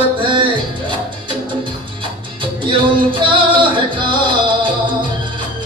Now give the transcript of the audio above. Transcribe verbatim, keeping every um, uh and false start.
है, ये उनका है काम।